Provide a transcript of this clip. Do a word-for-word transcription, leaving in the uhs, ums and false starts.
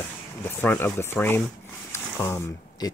The front of the frame, um, it